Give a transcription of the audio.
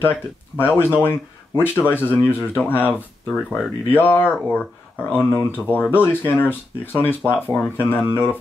Protected. By always knowing which devices and users don't have the required EDR or are unknown to vulnerability scanners, the Axonius platform can then